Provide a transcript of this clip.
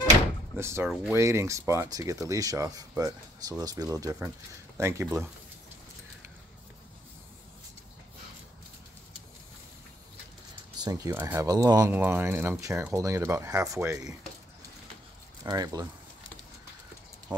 This is our waiting spot to get the leash off, but so this will be a little different. Thank you, Blue. Thank you. I have a long line and I'm holding it about halfway. All right, Blue.